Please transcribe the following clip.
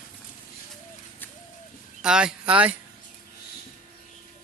আয় আয়।